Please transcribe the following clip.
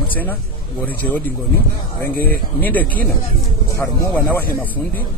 Tsena, ngoredjeyo dingoni, wenge mi nde kina, harumwa wana wahe mafundi,